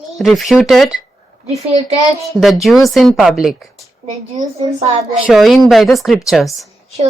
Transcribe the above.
Refuted the Jews in public, showing by the scriptures.